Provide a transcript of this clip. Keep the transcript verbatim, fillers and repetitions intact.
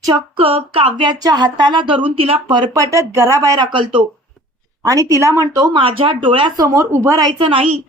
चक्क काव्याच्या हाताला धरून तिला फरफटत घराबाहेर हाकलतो आणि तिला म्हणतो, माझ्या डोळ्यासमोर उभं राहायचं नाही.